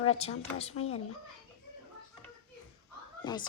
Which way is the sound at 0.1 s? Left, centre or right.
Centre.